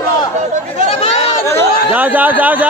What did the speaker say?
যাও, যাও, যাও, যাও।